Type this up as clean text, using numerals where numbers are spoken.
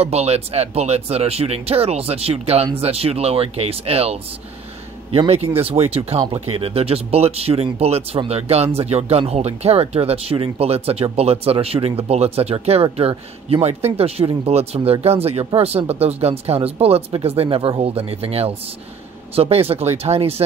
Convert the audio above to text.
Bullets at bullets that are shooting turtles that shoot guns that shoot lowercase L's. You're making this way too complicated. They're just bullets shooting bullets from their guns at your gun-holding character that's shooting bullets at your bullets that are shooting the bullets at your character. You might think they're shooting bullets from their guns at your person, but those guns count as bullets because they never hold anything else. So basically, Tiny